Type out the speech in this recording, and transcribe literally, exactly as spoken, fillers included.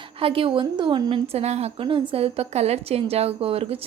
ಹಾಗೆ ಒಂದು ಒಣಮೆಣ್ಸನ್ನ ಹಾಕ್ಕೊಂಡು ಒಂದು ಸ್ವಲ್ಪ ಕಲರ್ ಚೇಂಜ್ ಆಗೋವರೆಗೂ.